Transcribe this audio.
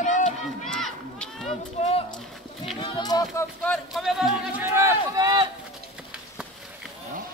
Bak Ansgar. Kom igjen da, Roger, kjøre! Kom igjen!